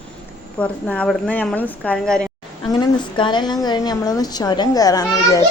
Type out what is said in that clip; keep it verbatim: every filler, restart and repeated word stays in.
പുറത്ത് അവിടുന്ന് നമ്മൾ നിസ്കാരം കാര്യം അങ്ങനെ നിസ്കാരം എല്ലാം കഴിഞ്ഞ് നമ്മളൊന്ന് ചുരം കയറാമെന്ന് വിചാരിച്ചു.